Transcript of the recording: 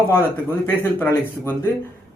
வாதத்துக்கு வந்து பேசியல் பேரலிசிஸுக்கு வந்து.